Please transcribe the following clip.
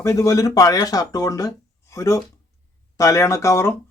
അപ്പോൾ ഇതുപോലൊരു പഴയ ഷർട്ട് കൊണ്ട് ഒരു തലയണ കവറും.